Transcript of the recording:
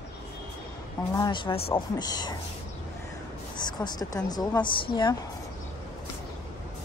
Oh, ich weiß auch nicht. Was kostet denn sowas hier?